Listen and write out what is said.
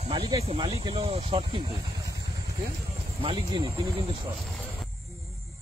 মালিক আছে, মালিক হলো শর্ট, কিন্তু মালিক যিনি তিনি কিন্তু শর্ট।